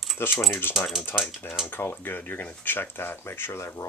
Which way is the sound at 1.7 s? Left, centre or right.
Left.